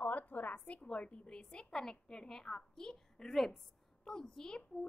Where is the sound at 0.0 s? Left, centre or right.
Left.